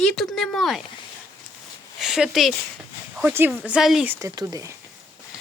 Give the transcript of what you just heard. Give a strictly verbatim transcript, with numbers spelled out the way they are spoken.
Її тут немає. Що ти хотів залізти туди.